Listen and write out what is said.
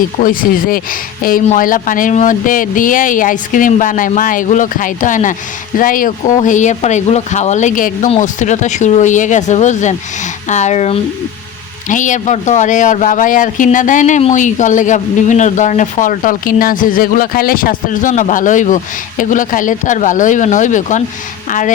কইছি যে এই ময়লা পানির মধ্যে দিয়ে এই আইসক্রিম বানায় মা, এগুলো খাইতে হয় না। যাই হোক, ও হেয়ার পর এগুলো খাওয়ার লেগে একদম অস্থিরতা শুরু হইয়ে গেছে, বুঝছেন। আর এরপর তো আরে ওর বাবাই আর কিনা দেয় নাই, মুই ওর লেগে বিভিন্ন ধরনের ফল টল কিনা আনছি, যেগুলো খাইলে স্বাস্থ্যের জন্য ভালো হইব, এগুলো খাইলে তো আর ভালো হইব না, হইবে কোন। আর।